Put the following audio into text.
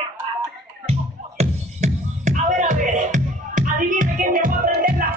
A ver, adivina quién llegó a prender la.